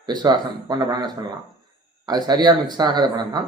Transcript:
விஸ்வாசம் போன்ற படங்களை சொல்லலாம். அது சரியாக மிக்ஸ் ஆகாத படம் தான்.